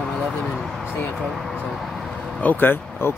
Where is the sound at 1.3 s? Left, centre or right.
Centre.